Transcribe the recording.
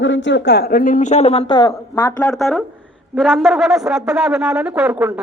గురించి ఒక 2 నిమిషాలు మనతో మాట్లాడతారు. మీరందరూ కూడా శ్రద్ధగా వినాలని కోరుకుంటున్నాను.